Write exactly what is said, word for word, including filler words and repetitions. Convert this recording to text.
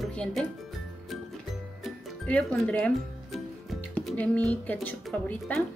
Crujiente. Le pondré de mi ketchup favorita.